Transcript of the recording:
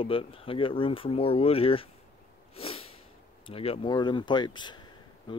But I got room for more wood here. I got more of them pipes.